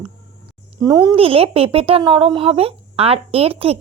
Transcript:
নুন দিলে পেঁপেটা নরম হবে আর এর থেকে।